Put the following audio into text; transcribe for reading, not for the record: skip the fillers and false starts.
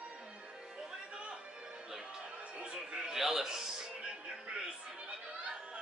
Like, jealous.